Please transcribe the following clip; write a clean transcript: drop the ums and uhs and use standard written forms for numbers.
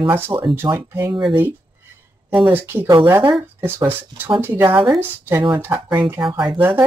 Muscle and joint pain relief. Then there's Kiko leather. This was $20, genuine top grain cowhide leather.